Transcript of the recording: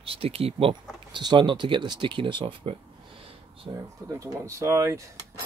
sticky, well, to try not to get the stickiness off, but so put them to one side.